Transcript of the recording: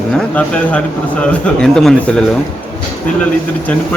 నా పేరు హరిప్రసాద్. ఎంతమంది పిల్లలు? పిల్లలు ఇద్దరు చనిపోయారు.